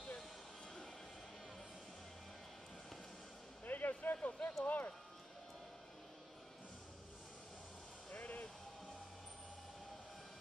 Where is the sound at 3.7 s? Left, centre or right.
Left.